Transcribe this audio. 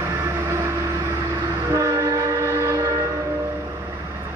(no speech)